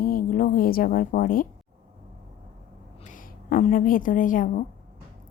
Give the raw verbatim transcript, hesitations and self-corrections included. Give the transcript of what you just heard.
এগুলো হয়ে যাবার পরে আমরা ভেতরে যাব।